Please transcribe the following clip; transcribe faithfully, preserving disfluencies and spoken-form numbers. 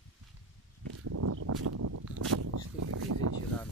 Niște zece.